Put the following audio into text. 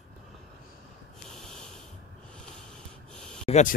Ragazzi.